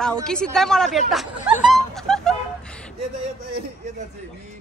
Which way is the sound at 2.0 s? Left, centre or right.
Centre.